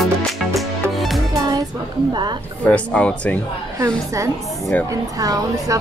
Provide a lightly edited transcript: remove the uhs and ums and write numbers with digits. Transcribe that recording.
Hey guys, welcome back. First outing. HomeSense in town. This is our